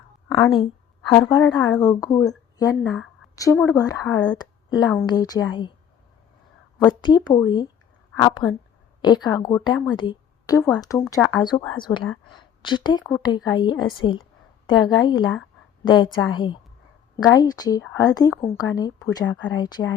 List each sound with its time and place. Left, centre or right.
0.3 s a sound: centre
1.1 s a woman's voice: centre
3.5 s speech: centre
3.8 s a woman's voice: centre
6.7 s a woman's voice: centre
9.9 s a sound: centre
10.7 s a woman's voice: centre